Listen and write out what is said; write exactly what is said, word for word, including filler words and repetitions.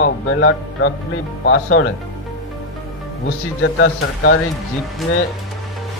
ઉભેલા ટ્રકની પાછળ ઘૂસી જતા સરકારી જીપને.